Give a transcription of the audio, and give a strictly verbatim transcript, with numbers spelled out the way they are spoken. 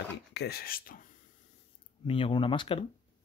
Aquí, ¿qué es esto? Un niño con una máscara.